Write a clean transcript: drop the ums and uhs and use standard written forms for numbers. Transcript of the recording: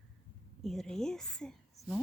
Іриси. Знову.